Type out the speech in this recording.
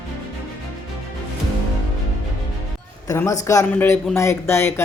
तर नमस्कार मंडळी, पुन्हा एकदा एका.